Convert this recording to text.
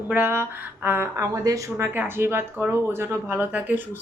তোমরা আমাদের সোনাকে আশীর্বাদ করো, ও যেন ভালো থাকে, সুস্থ।